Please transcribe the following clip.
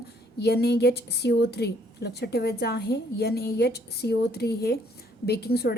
NaHCO3 लक्षात ठेवायचं आहे. NaHCO3 हे बेकिंग सोडा.